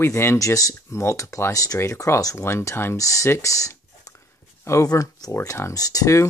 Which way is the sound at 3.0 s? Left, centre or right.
Left.